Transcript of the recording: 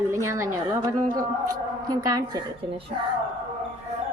ഞാൻ തന്നെയുള്ളൂ. അപ്പോൾ നമുക്ക് ഞാൻ കാണിച്ചു തരാം ശേഷം.